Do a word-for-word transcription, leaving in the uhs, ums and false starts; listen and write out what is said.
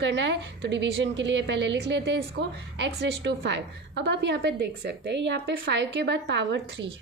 करना है, तो डिवीजन के लिए पहले लिख लेते हैं इसको x raise to five. अब आप यहाँ पे देख सकते हैं, यहाँ पे फाइव के बाद पावर थ्री।